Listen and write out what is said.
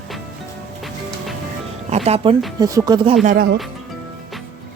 आता आपण हे सुकत घालणार आहोत.